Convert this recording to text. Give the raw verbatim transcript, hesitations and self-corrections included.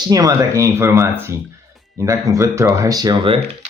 Nie ma takiej informacji. I tak mówię, trochę się wy.